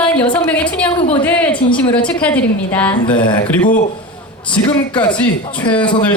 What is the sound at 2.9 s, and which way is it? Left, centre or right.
Speech, centre.